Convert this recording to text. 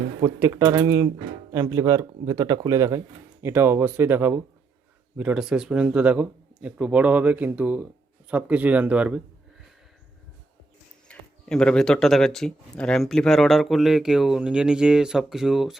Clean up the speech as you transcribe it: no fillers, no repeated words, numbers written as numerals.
প্রত্যেকটার আমি অ্যাম্পলিফায়ার ভেতরটা খুলে দেখাই, এটা অবশ্যই দেখাবো। ভিডিওটা শেষ পর্যন্ত দেখো, একটু বড় হবে কিন্তু সব কিছু জানতে পারবে। এবারে ভেতরটা দেখাচ্ছি। আর অ্যাম্পলিফায়ার অর্ডার করলে কেউ নিজে নিজে সব কিছু।